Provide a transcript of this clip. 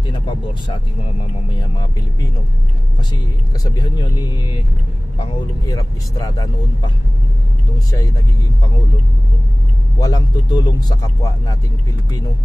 Na pabor sa ating mga mamamayan, mga Pilipino. Kasi kasabihan nyo ni Pangulong Erap Estrada noon pa, nung siya ay nagiging Pangulo, walang tutulong sa kapwa nating Pilipino.